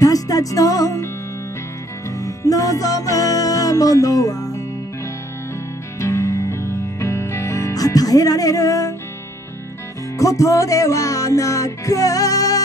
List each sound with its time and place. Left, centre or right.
0.0 s music: left
2.0 s music: left
5.9 s music: left
10.1 s music: left